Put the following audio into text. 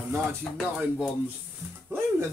99 ones. Hello.